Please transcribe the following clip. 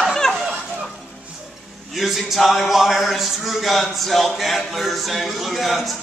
Using tie wire and screw guns, elk antlers and glue guns.